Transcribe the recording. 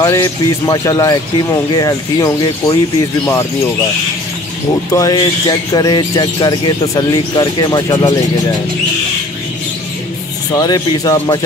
सारे पीस माशाल्लाह एक्टिव होंगे, हेल्थी होंगे, कोई पीस बीमार नहीं होगा। होता है चेक करे, चेक करके तसल्ली करके माशाल्लाह लेके जाए। सारे पीस आप।